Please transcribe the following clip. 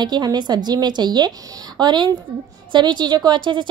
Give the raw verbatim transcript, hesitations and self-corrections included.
कि हमें सब्जी में चाहिए। और इन सभी चीज़ों को अच्छे से।